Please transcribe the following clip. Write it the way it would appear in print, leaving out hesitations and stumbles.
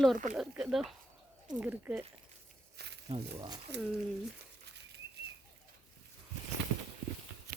ஒரு பழம் இருக்குது, இதோ இங்கே இருக்குது. அதுவா? ம்.